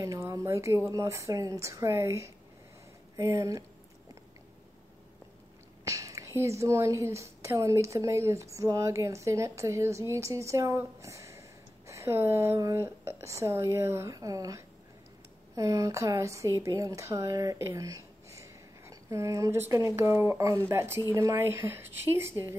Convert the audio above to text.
You know, I'm working with my friend Trey, and he's the one who's telling me to make this vlog and send it to his YouTube channel. So yeah, I'm kind of sleepy and tired, and I'm just gonna go back to eating my cheese.